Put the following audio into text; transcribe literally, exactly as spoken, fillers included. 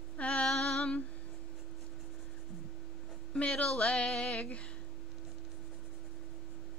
Um, middle leg.